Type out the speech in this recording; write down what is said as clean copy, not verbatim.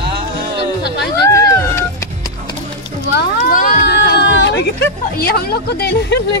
वाह, ये हम लोग को देने।